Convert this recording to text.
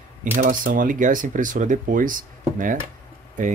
Em relação a ligar essa impressora depois, né?